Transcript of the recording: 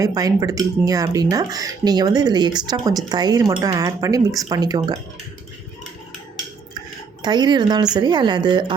பயன்படுத்திருக்கீங்க அப்படின்னா நீங்கள் வந்து இதில் எக்ஸ்ட்ரா கொஞ்சம் தயிர் மட்டும் ஆட் பண்ணி மிக்ஸ் பண்ணிக்கோங்க. தயிர் இருந்தாலும் சரி அல்லது.